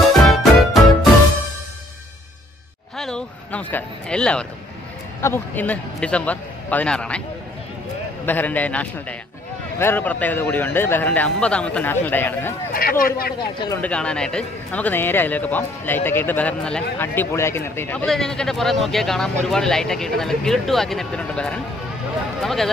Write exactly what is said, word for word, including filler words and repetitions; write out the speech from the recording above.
Hello, നമസ്കാരം എല്ലാവർക്കും. അപ്പോൾ ഇന്ന് ഡിസംബർ പതിനാറാണ്, ബഹ്റിന്റെ നാഷണൽ ഡേ ആണ്. വേറൊരു പ്രത്യേകത കൂടിയുണ്ട്, ബഹ്റിന്റെ അമ്പതാമത്തെ നാഷണൽ ഡേ ആണെന്ന്. അപ്പോൾ ഒരുപാട് കാഴ്ചകളുണ്ട് കാണാനായിട്ട്. നമുക്ക് നേരെ അതിലേക്ക് പോകാം. ലൈറ്റൊക്കെ ഇട്ട് ബഹ്റിൻ നല്ല അടിപൊളിയാക്കി നിർത്തിയിട്ടുണ്ട്. അപ്പോൾ നിങ്ങൾക്ക് എന്റെ പുറകെ നോക്കിയാൽ കാണാം, ഒരുപാട് ലൈറ്റൊക്കെ ഇട്ട് നല്ല കിടുവാക്കി നിർത്തിയിട്ടുണ്ട് ബഹ്റിൻ. നമുക്കത്.